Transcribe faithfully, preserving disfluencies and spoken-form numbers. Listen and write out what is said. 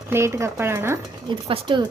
ಪ್ಲೇಟ್ಗೆ ಹಾಕೊಳ್ಳೋಣ. ಇದು ಫಸ್ಟು.